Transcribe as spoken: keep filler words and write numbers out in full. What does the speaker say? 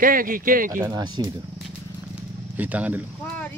Ada nasi itu. Cuci tangan dulu.